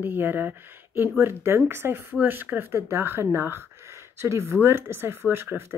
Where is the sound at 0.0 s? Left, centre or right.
Right.